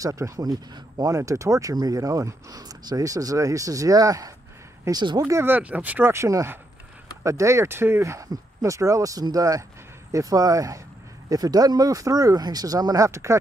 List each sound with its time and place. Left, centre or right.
0.0 s speech: right
1.1 s speech: right
4.9 s speech: right
5.2 s speech: right
5.6 s speech: centre; by 13.4 s right